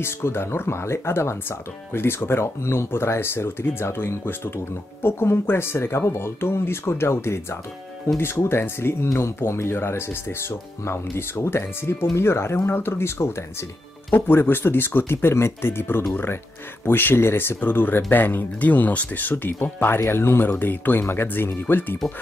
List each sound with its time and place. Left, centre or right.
0.0 s speech: left